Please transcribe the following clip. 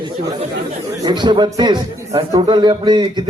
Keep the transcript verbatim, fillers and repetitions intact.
एकशे बत्तीस. आणि टोटल आपली किती?